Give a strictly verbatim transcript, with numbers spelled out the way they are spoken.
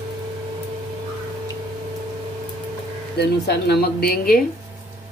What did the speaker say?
अनुसार नमक देंगे।